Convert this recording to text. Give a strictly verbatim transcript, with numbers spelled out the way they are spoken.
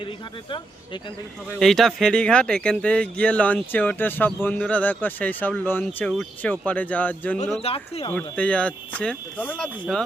ফেরিঘাট এটা, এখান থেকে সবাই। এইটা ফেরিঘাট, এখান থেকে গিয়ে লঞ্চে ওঠে সব বন্ধুরা। দেখো সেই সব লঞ্চে উঠছে ওপারে যাওয়ার জন্য, ঘুরতে যাচ্ছে সব।